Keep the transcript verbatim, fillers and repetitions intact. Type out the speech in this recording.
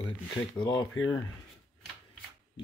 Go ahead and take that off here.